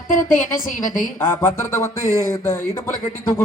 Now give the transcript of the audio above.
பத்திரத்தை என்ன செய்வது? பத்திரத்தை வந்து இந்த இடுப்புல கட்டி தூக்கு.